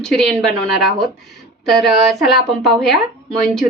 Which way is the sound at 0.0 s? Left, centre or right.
Centre.